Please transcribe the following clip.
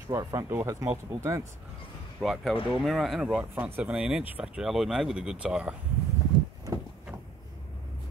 Right front door has multiple dents. Right power door mirror and a right front 17-inch factory alloy mag with a good tyre.